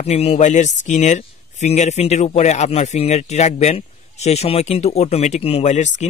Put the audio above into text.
আপনি মোবাইলের স্ক্রিনের ফিঙ্গারপ্রিন্টের উপরে আপনার ফিঙ্গারটি রাখবেন, সেই সময় কিন্তু অটোমেটিক মোবাইলের স্ক্রিন।